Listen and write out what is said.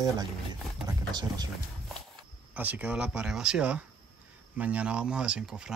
De la lluvia, para que no se erosione. Así quedó la pared vaciada. Mañana vamos a desencofrar.